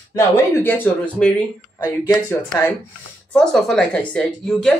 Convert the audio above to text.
Now, when you get your rosemary and you get your thyme, first of all, like I said, you get